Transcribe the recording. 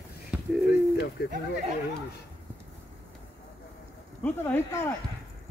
Eita, eu fiquei com dor, hein, bicho. Chuta daí, caralho.